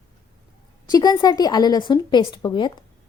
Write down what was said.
चिकनसाठी आलं लसूण पेस्ट बघूयात.